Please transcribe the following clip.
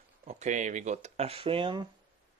Okay, we got Afrian.